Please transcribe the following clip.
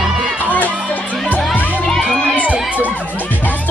All the tears are feeling coming straight to me.